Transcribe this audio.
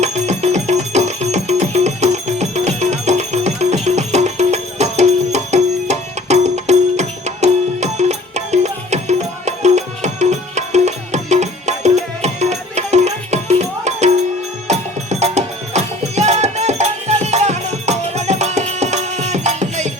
கல்யாண பந்தலிலாடும் தோரணமா நில்லை.